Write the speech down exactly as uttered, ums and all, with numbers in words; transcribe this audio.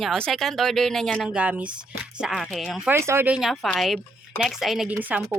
Niya. O, second order na niya ng gummies sa akin. Yung first order niya, five. Next ay naging ten.